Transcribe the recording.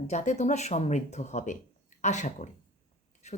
যাতে তোমরা সমৃদ্ধ হবে আশা করি।